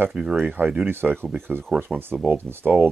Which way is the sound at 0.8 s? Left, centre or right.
Right.